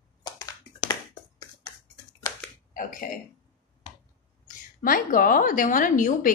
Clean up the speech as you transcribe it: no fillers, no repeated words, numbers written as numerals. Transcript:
Okay. My God, they want a new